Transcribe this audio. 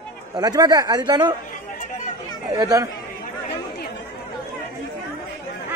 లక్ష్మక్క అది ఎట్లాను ఎట్లాను?